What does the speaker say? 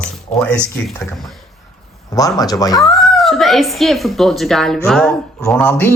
O eski takımı. Var mı acaba yeni? Şu da eski futbolcu galiba. Ronaldinho.